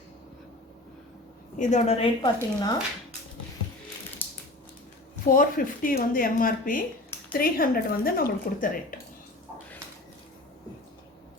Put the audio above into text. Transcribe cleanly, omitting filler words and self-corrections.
இதோட ரேட் பார்த்தீங்கன்னா 450 வந்து எம்ஆர்பி, 300 வந்து நம்மளுக்கு கொடுத்த ரேட்.